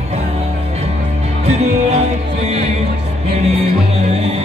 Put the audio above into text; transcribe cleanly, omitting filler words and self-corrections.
Didn't like me anyway.